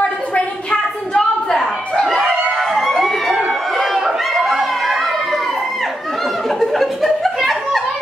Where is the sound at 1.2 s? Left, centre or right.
Centre.